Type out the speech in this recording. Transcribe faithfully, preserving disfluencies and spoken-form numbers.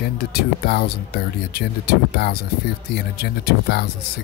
Agenda two thousand thirty, Agenda two thousand fifty, and Agenda two thousand sixty.